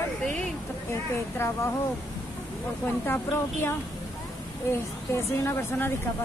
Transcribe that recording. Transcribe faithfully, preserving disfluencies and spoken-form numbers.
Sí. Este, trabajo por cuenta propia. Este, soy una persona discapacitada.